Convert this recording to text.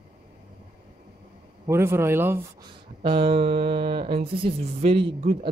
Whatever I love, and this is very good.